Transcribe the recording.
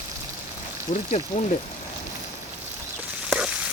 உரிச்ச பூண்டு.